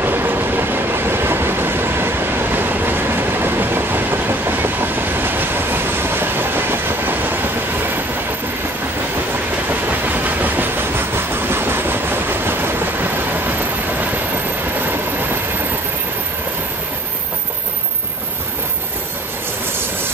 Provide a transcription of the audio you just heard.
(no speech)